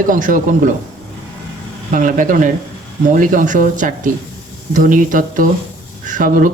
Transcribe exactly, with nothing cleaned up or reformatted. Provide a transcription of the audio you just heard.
অংশ কোনগুলো? বাংলা ব্যাকরণের মৌলিক অংশ চারটি: ধ্বনিতত্ত্ব, সমরূপ।